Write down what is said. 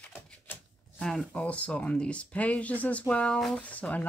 And also on these pages as well. So